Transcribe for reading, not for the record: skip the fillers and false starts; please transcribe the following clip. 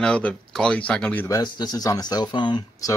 Know the quality's not going to be the best. This is on the cell phone, so.